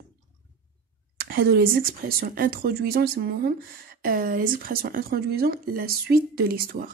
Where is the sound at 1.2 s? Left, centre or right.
Right.